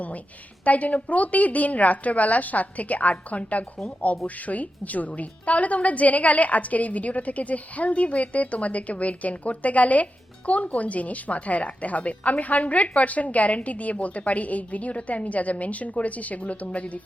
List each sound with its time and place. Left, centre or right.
0.6 s a woman's voice: left